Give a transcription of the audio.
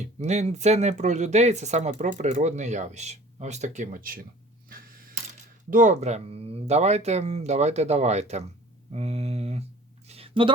Ні, це не про людей, це саме про природне явище. Ось таким от чином. Добре, давайте, давайте, давайте. Ну,